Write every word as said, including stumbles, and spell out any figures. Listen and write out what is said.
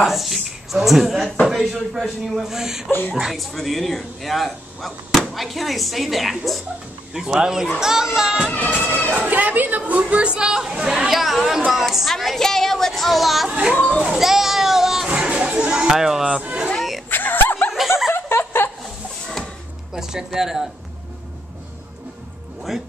That's the facial expression you went with? Thanks for the interview. Yeah, well, why can't I say that? Olaf! Can I be in the bloopers though? Yeah, I'm boss. I'm Micaiah with Olaf. Say hi, Olaf. Hi, Olaf. Let's check that out. What?